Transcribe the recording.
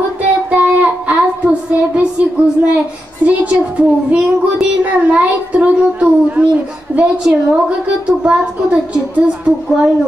Е тая, аз по себе си го зная. Сричах половин година, най-трудното отмина. Вече мога като батко да чета спокойно.